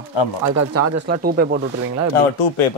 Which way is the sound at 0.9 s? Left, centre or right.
Centre.